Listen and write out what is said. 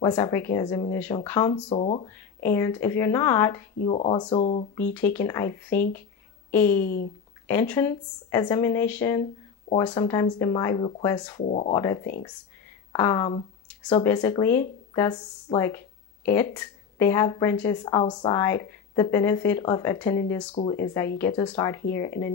West African Examination Council. And if you're not, you'll also be taking, I think, a entrance examination, or sometimes they might request for other things. So basically, that's like it. They have branches outside. The benefit of attending this school is that you get to start here in the